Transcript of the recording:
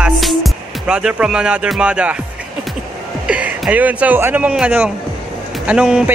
Brother from another mother. Ayun, so anong